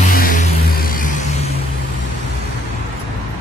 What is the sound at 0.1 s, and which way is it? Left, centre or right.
Music, left.